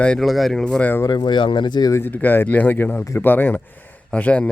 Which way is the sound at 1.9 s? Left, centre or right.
Left.